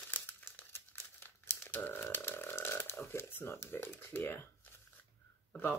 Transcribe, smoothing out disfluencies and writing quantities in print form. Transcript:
Okay, it's not very clear. About